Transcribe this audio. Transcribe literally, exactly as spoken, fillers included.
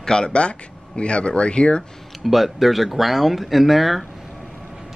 Got it back. We have it right here, but there's a ground in there.